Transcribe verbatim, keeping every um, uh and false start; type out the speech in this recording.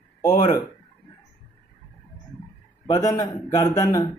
और बदन, गर्दन।